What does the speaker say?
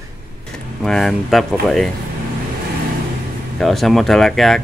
Mantap pokoknya. Gak usah modal akeh.